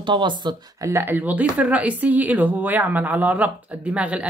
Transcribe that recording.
المتوسط. هلا الوظيفة الرئيسية له هو يعمل على ربط الدماغ.